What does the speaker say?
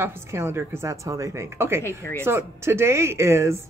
Office calendar because that's how they think. Okay, Pay periods. So today is